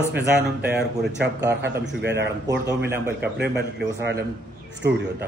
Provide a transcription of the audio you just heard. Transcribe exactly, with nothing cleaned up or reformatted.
اوس مې ځان هم تیار کړو، چاپ کار ختم شو، بیا لاړم کور ته، ومې لامبل، کپړې مې بدل کړې، اوس رالم سټوډیو ته.